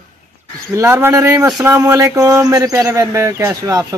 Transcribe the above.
बिस्मिल्लाहिर्रहमानिर्रहीम, अस्सलाम वालेकुम मेरे प्यारे बहन भाई, कैसे हो आप सब?